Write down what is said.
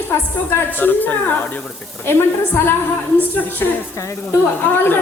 First ఒక చిన్న ఏమంటారు సలహా, instruction to all.